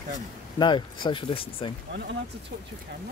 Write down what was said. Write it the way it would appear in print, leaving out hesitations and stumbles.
No, social distancing. I'm not allowed to touch your camera.